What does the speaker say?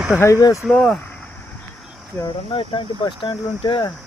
హైవేస్లో ఎక్కడన్నా ఇట్లాంటి బస్ స్టాండ్లు ఉంటే.